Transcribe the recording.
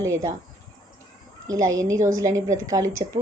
లేదా? ఇలా ఎన్ని రోజులని బ్రతకాలి చెప్పు?